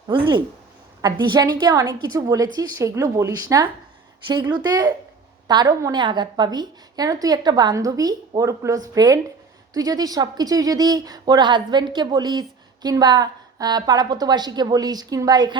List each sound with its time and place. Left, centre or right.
0.1 s a woman's voice: centre